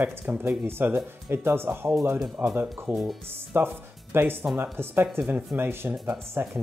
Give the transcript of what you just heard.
Completely so that it does a whole load of other cool stuff based on that perspective information that second.